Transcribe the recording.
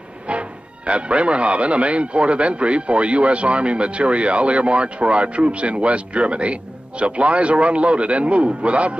At Bremerhaven, a main port of entry for U.S. Army materiel earmarked for our troops in West Germany, supplies are unloaded and moved without